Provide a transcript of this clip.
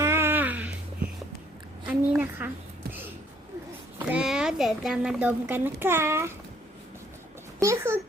อันนี้นะคะ แล้วเดี๋ยวจะมาดมกันนะคะ นี่คือ